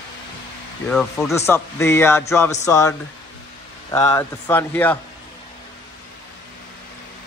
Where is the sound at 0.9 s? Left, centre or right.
Centre.